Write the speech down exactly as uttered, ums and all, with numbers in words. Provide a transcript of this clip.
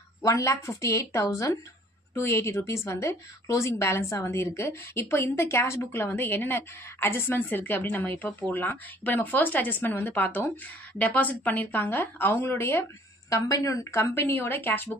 One lakh fifty eight thousand two eighty rupees வந்து closing பேலன்ஸாக வந்து இருக்குது. இப்போ இந்த கேஷ் புக்கில் வந்து என்னென்ன அட்ஜஸ்ட்மெண்ட்ஸ் இருக்குது அப்படின்னு நம்ம இப்போ போடலாம். இப்போ நம்ம ஃபர்ஸ்ட் அட்ஜஸ்ட்மெண்ட் வந்து பார்த்தோம். டெபாசிட் பண்ணியிருக்காங்க, அவங்களுடைய கம்பெனி கம்பெனியோட கேஷ் புக்.